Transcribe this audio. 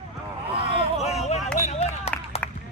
Buena, buena, buena, buena.